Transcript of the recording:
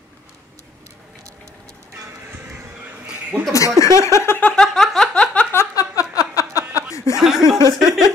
What the fuck?